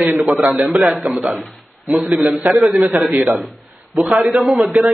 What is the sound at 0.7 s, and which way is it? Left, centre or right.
Speech, centre.